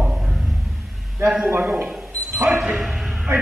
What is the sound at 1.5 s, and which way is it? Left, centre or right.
Speech, right.